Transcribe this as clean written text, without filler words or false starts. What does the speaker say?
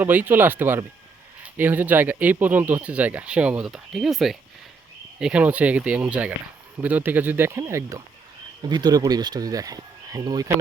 বরাবরই চলে আসতে পারবে। এই হচ্ছে জায়গা, এই পর্যন্ত হচ্ছে জায়গা সীমাবদ্ধতা, ঠিক আছে। এখানে হচ্ছে এমন জায়গাটা ভিতর থেকে যদি দেখেন, একদম ভিতরে পরিবেশটা যদি দেখেন, একদম ওইখানে।